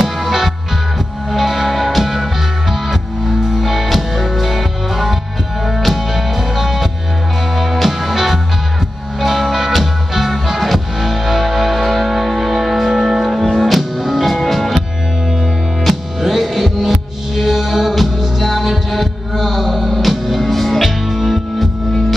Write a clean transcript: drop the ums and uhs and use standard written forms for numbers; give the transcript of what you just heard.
Breaking new shoes down a dirt road.